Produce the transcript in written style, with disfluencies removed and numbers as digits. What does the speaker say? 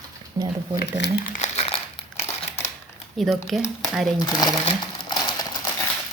പിന്നെ അതുപോലെ തന്നെ ഇതൊക്കെ അര ഇഞ്ചിന്റെതാണ്.